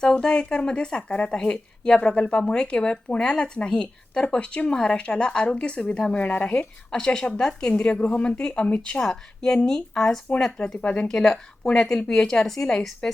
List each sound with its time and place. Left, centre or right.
0.0 s speech: centre
2.0 s a woman's voice: left
6.5 s speech: centre
7.7 s a woman's voice: left
9.0 s speech: centre